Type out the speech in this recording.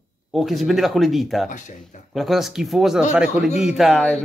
O che si prendeva con le dita? A scelta. Quella cosa schifosa da fare con le dita.